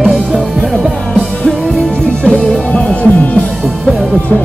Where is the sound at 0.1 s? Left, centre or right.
Centre.